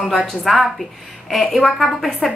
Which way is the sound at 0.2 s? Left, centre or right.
Centre.